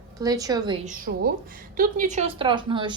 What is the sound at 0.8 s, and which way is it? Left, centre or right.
A woman's voice, right.